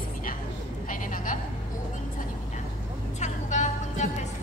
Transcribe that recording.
발매 마감 5분 전입니다. 창구가 혼잡할 수.